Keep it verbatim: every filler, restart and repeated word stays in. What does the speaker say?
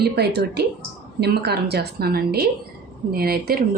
ఉల్లిపాయతోటి నిమ్మకారం చేస్తున్నానండి. నేనైతే రెండు.